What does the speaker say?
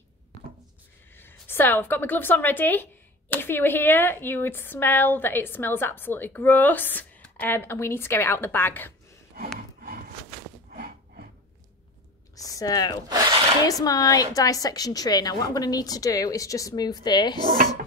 So I've got my gloves on ready. If you were here, you would smell that it smells absolutely gross, and we need to get it out the bag. So here's my dissection tray. Now what I'm going to need to do is just move this.